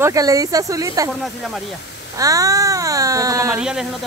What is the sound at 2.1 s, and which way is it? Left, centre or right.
Speech, centre.